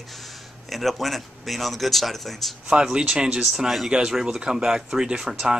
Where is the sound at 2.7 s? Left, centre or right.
Centre.